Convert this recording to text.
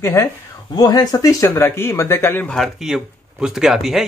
हैं वो है सतीश चंद्रा की मध्यकालीन भारत की ये पुस्तकें आती हैं।